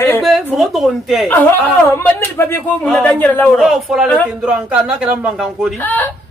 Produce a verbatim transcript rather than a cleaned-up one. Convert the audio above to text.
Egbe mɔgɔ dɔgɔnin tɛ. Ɔhɔn, n ne papier ko mun na da n yɛrɛ la o rɔ. Mɔgɔw fɔla le ten dɔrɔn nka n'a kɛra mankan ko di.